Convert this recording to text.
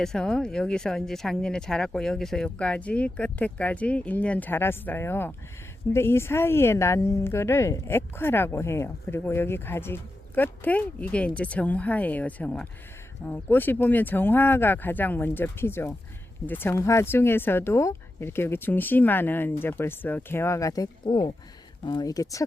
그래서 여기서 이제 작년에 자랐고 여기서 여기까지 끝에까지 1년 자랐어요. 근데 이 사이에 난 거를 액화라고 해요. 그리고 여기 가지 끝에 이게 이제 정화예요. 정화. 꽃이 보면 정화가 가장 먼저 피죠. 이제 정화 중에서도 이렇게 여기 중심화는 이제 벌써 개화가 됐고, 이게 첫